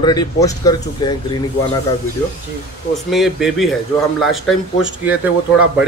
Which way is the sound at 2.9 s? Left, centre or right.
Centre.